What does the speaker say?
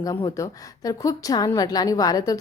होतं. तर खूप छान वाटलं आणि वारं तर.